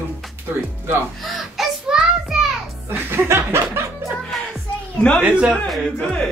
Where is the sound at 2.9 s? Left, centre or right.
Right.